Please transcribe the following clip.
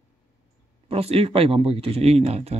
플러스 1 파이 반복이겠죠. 그죠? 1이 나와.